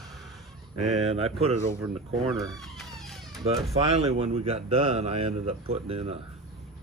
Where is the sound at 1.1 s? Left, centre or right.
Right.